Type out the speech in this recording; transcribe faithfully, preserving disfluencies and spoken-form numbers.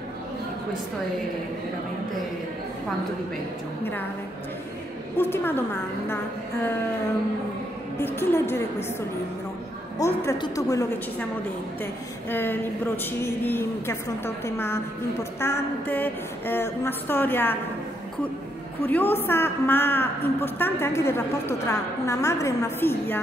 E questo è veramente quanto di peggio. Grave. Ultima domanda, ehm, perché leggere questo libro? Oltre a tutto quello che ci siamo dette, eh, libro ci, di, che affronta un tema importante, eh, una storia cu- curiosa ma importante anche del rapporto tra una madre e una figlia.